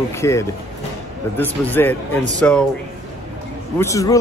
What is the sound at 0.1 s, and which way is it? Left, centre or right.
A man's voice, centre.